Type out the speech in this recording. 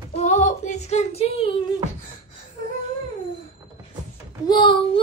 Whoa, it's containing. Whoa.